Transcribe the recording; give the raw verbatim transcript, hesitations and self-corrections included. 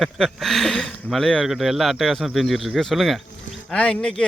மழையாக இருக்கட்டும், எல்லாம் அட்டகாசமாக பெஞ்சிட்டு இருக்கு. சொல்லுங்கள். ஆனால் இன்னைக்கு.